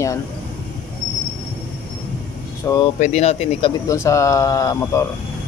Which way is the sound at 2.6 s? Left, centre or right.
Centre.